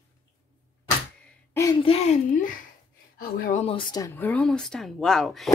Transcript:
And then, oh, we're almost done. We're almost done. Wow.